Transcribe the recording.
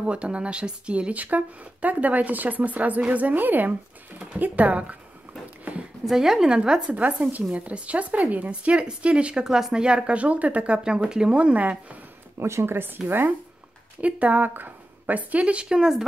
Вот она, наша стелечка. Так, давайте сейчас мы сразу ее замеряем. Итак, заявлено 22 сантиметра. Сейчас проверим. Стелечка классно, ярко-желтая, такая прям вот лимонная, очень красивая. Итак, по стелечке у нас